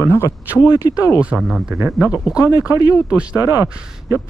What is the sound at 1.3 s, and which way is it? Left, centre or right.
Speech, right.